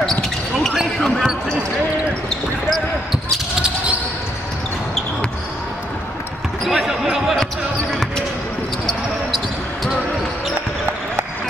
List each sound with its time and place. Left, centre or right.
0.9 s basketball bounce: centre
3.6 s a sound: right
6.6 s basketball bounce: centre